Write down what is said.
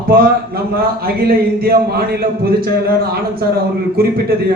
அப்போ நம்ம அகில இந்திய மாநில பொதுச் செயலர் ஆனந்த் சார் அவர்கள் குறிப்பிட்டது.